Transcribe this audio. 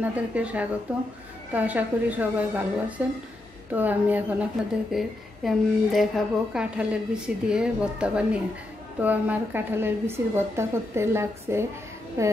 আপনাদেরকে স্বাগত। তো আশা করি সবাই ভালো আছেন। তো আমি এখন আপনাদেরকে দেখাবো কাঁঠালের বিচি দিয়ে ভর্তা বানিয়ে। তো আমার কাঁঠালের বিচির ভর্তা করতে লাগছে।